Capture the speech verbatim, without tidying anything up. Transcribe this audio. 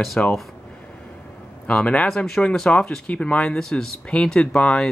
Myself. Um, and as I'm showing this off, just keep in mind this is painted by